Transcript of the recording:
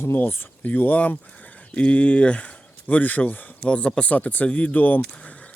Прогноз ЮА і вирішив записати це відео.